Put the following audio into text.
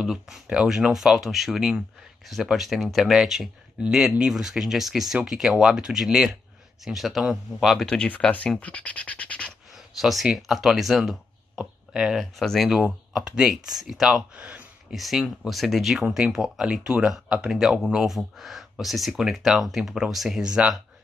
Hoje não faltam shiurim que você pode ter na internet, ler livros que a gente já esqueceu o que é o hábito de ler. Assim, a gente está tão o hábito de ficar assim, só se atualizando, fazendo updates e tal. E sim, você dedica um tempo à leitura, aprender algo novo, você se conectar, um tempo para você rezar.